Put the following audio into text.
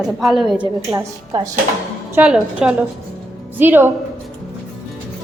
ভালো হয়ে যাবে ক্লাস কাশি। চলো চলো, জিরো।